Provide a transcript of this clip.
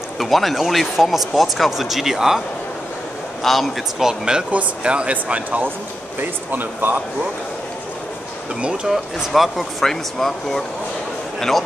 The one and only former sports car of the GDR. It's called Melkus RS1000, based on a Wartburg. The motor is Wartburg, frame is Wartburg, and all